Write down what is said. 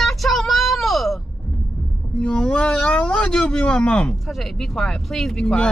Not your mama. You know what? I don't want you to be my mama. Tajay, be quiet. Please be quiet.